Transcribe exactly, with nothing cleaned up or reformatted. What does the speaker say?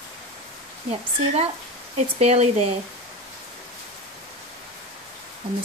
Yep, see that? It's barely there on the